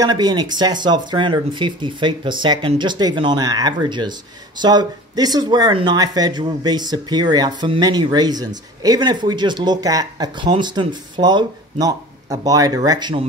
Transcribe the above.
Going to be in excess of 350 feet per second, just even on our averages. So this is where a knife edge will be superior for many reasons. Even if we just look at a constant flow, not a bidirectional.